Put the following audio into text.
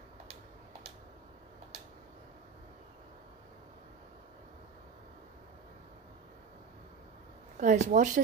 Guys, watch this.